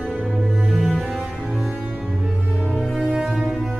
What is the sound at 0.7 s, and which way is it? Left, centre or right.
Music, centre.